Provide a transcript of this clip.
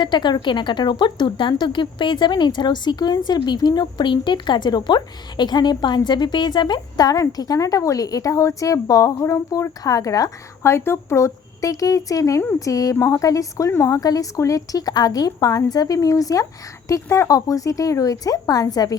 টাকার কেনাকাটার ওপর দুর্দান্ত গিফট পেয়ে যাবেন। এছাড়াও সিকোয়েন্সের বিভিন্ন প্রিন্টেড কাজের ওপর এখানে পাঞ্জাবি পেয়ে যাবেন। দাঁড়ান, ঠিকানাটা বলি, এটা হচ্ছে বহরমপুর খাগড়া। হয়তো প্রত্যেকেই চেনেন যে মহাকালী স্কুল, মহাকালী স্কুলের ঠিক আগেই পাঞ্জাবি মিউজিয়াম, ঠিক তার অপোজিটেই রয়েছে পাঞ্জাবি।